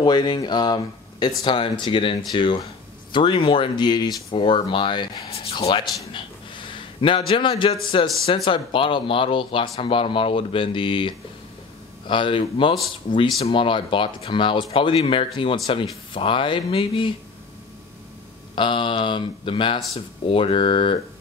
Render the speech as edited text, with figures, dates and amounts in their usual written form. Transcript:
Waiting, it's time to get into 3 more MD-80s for my collection. Now, GeminiJets says, since I bought a model, last time I bought a model would have been the most recent model I bought to come out was probably the American E175, maybe? The Massive Order.